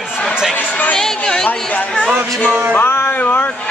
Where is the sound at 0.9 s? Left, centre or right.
Centre.